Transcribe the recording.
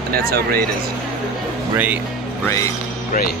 And that's how great it is. Great, great, great.